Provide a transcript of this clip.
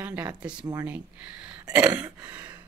Found out this morning.